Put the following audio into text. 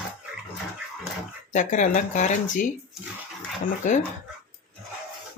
சர்க்கரைலாம் கரைஞ்சி நமக்கு.